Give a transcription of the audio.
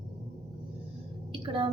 ఇక్కడ.